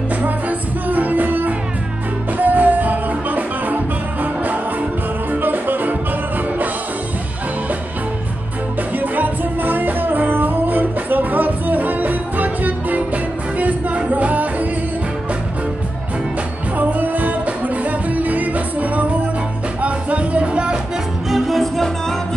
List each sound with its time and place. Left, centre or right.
0.2 s music: right
8.9 s music: right
16.7 s music: right
21.3 s music: centre